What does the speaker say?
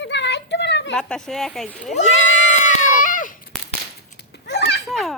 বাতাসে একাই।